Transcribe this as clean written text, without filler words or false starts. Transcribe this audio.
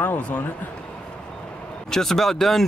Miles on it. Just about done